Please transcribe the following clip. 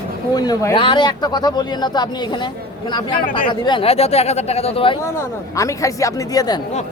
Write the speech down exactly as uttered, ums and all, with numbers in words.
আরে একটা কথা বলিয়েন না তো আপনি এখানে এখানে আপনি আমার টাকা দিবেন? হ্যাঁ, দাও তো এক হাজার টাকা দাও তো ভাই। আমি খাইছি, আপনি দিয়ে দেন।